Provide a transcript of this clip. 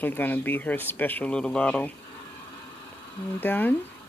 Going to be her special little bottle. Done.